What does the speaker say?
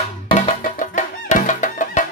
(no speech)